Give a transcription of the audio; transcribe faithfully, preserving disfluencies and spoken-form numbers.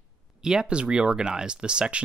E A P has reorganized the section.